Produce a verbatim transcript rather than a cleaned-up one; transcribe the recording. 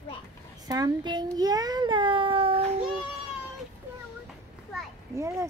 Something yellow. Yellow.